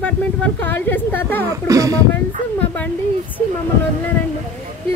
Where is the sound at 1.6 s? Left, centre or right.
Right.